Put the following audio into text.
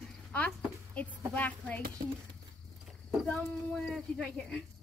Off, it's the black leg. She's somewhere, she's right here.